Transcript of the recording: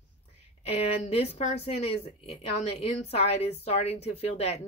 And this person is on the inside is starting to feel that